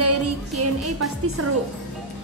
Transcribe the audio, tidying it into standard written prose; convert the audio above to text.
Diary Q&A pasti seru.